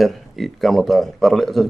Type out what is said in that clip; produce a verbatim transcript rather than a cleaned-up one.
Í gamla daga. Bara þetta.